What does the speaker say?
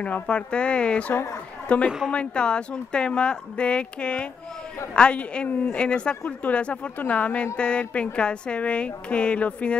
Bueno, aparte de eso, tú me comentabas un tema de que hay en esta cultura, desafortunadamente, del Pencal se ve que los fines